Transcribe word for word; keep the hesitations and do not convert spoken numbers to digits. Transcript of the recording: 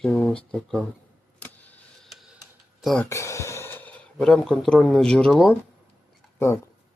Ось така. Так, беремо контрольне джерело. Так.